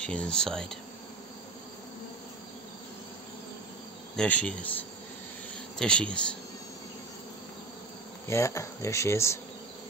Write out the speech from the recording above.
She's inside. There she is. There she is. Yeah, there she is.